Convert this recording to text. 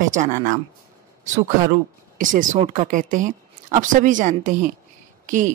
पहचाना नाम। सूखा रूप इसे सोंठ का कहते हैं। आप सभी जानते हैं कि।